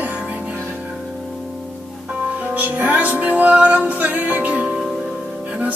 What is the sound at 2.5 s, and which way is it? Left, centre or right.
Music, right.